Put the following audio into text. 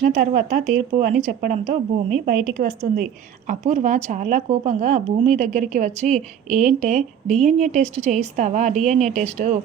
తర్వాత తీర్పు అని చెప్పడంతో భూమి బయటికి వస్తుంది. అపూర్వ చాలా కోపంగా భూమి దగ్గరికి వచ్చి, ఏంటే DNA test చేయిస్తావా? DNA test.